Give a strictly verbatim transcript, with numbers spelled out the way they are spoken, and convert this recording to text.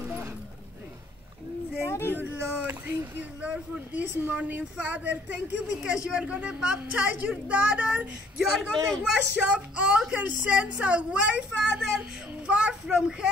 Thank you, Lord. Thank you, Lord, for this morning, Father. Thank you because you are going to baptize your daughter. You are going to wash up all her sins away, Father, far from her.